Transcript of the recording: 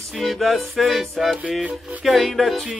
Sem saber que ainda tinha.